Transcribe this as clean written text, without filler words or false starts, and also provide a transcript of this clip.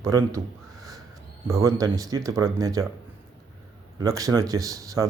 परंतु भगवंतांनी स्थितप्रज्ञाच्या लक्षणाचे.